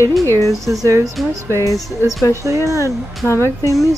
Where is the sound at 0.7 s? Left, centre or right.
Right.